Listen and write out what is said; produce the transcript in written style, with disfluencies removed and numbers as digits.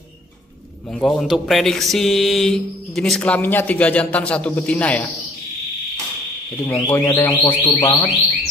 Monggo untuk prediksi jenis kelaminnya 3 jantan 1 betina ya. Jadi monggo ini ada yang postur banget.